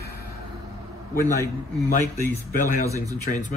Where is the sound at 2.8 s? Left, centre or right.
Centre.